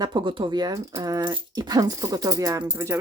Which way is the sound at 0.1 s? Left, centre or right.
Right.